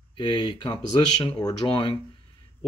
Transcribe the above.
a composition or a drawing.